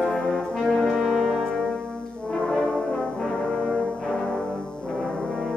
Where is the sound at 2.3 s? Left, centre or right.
Centre.